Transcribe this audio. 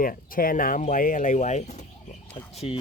เนี่ยแช่น้ำไว้อะไรไว้ ผักชี